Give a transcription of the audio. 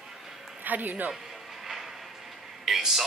How do you know? In some